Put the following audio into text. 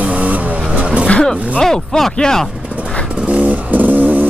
Oh, fuck, yeah.